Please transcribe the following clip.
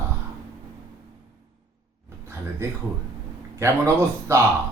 তাহলে দেখুন কেমন অবস্থা।